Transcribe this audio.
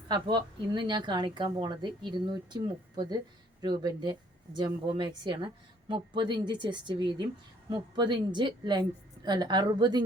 അപ്പോൾ ഇന്ന് ഞാൻ കാണിക്കാൻ പോണത് 230 രൂപന്റെ ജംബോ മാക്സിയാണ്. 30 ഇഞ്ച് ചെസ്റ്റ് വീതിയും 30 ഇഞ്ച് ലെങ്ത്, അല്ല, 60.